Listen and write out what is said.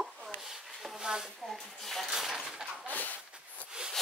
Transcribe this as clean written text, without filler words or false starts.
まずポン吉。